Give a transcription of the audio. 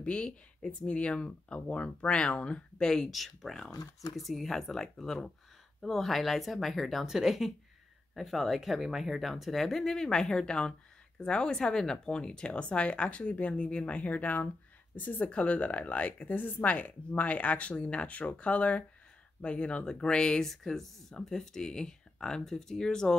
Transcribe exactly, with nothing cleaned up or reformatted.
Be. It's medium, a warm brown, beige brown. So you can see it has the, like the little, the little highlights. I have my hair down today. I felt like having my hair down today. I've been leaving my hair down because I always have it in a ponytail. So I actually been leaving my hair down. This is the color that I like. This is my, my actually natural color, but you know, the grays, because I'm fifty. I'm fifty years old.